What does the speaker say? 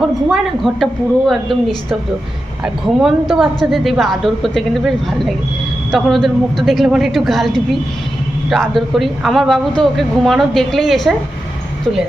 যখন ঘুমায় না, ঘরটা পুরো একদম নিস্তব্ধ। আর ঘুমন্ত বাচ্চাদের দেখবে আদর করতে কিন্তু বেশ ভালো লাগে। তখন ওদের মুখটা দেখলে মানে একটু গাল টিপি, একটু আদর করি। আমার বাবু তো ওকে ঘুমানো দেখলেই এসে তুলে।